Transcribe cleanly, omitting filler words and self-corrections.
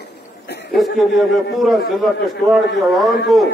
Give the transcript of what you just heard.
इसके लिए मैं पूरा जिला किश्तवाड़ की आवाम को।